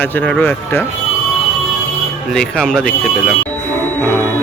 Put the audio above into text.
হাজরারও একটা লেখা আমরা দেখতে পেলাম।